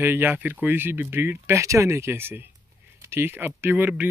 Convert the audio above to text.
या फिर कोई सी भी ब्रीड पहचाने कैसे, ठीक। अब प्योर ब्रीड।